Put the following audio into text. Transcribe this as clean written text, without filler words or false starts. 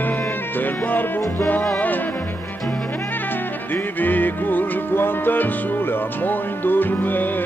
El barbutà di vicul quanto il sole a mo indurme.